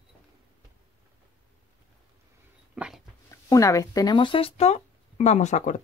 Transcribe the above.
Vale. Una vez tenemos esto, vamos a cortar.